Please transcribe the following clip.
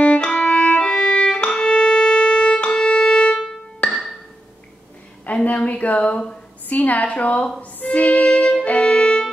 And then we go C natural, C, A,